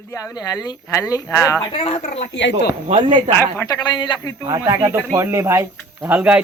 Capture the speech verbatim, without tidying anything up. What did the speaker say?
જલ્દી આવીને હાલની હાલની હા. ફટાકડા કર લાખી આય તો. હોલ નહીં તો. ફટાકડા નહીં લાખી તું. ફટાકા તો ફોન નહીં ભાઈ હલગાય.